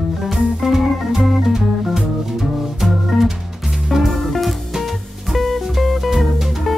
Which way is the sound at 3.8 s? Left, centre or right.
Centre.